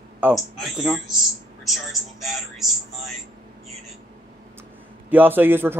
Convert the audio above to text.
Oh, I use rechargeable batteries for my unit. Do you also use rechargeable?